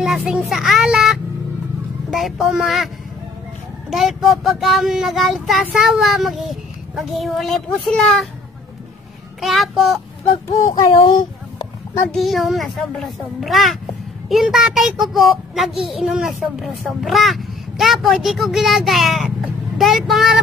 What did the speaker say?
Lasing sa alak. Dahil po pagka nagalit sa asawa, maghihiwalay po sila. Kaya po, wag po kayong magiinom na sobra-sobra. Yung tatay ko po, nagiinom na sobra-sobra. Kaya po, hindi ko ginagaya. Dahil pangarap